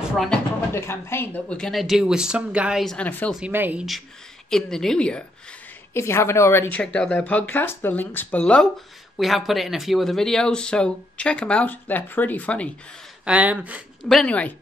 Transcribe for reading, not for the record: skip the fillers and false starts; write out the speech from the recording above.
For our Necromunda campaign that we're going to do with some guys and a filthy mage in the new year. If you haven't already checked out their podcast, the link's below. We have put it in a few other videos, so check them out. They're pretty funny. But anyway,